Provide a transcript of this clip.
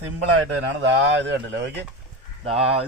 സിമ്പിളായിട്ട് തന്നെയാണ്. ദാ ഇത് കണ്ടില്ലേ, നോക്കി ദാ.